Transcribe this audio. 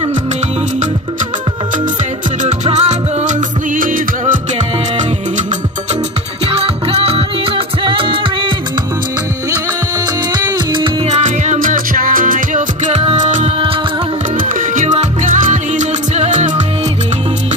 Me. Said to the dry bones, live again. You are God in eternity. I am a child of God. You are God in eternity.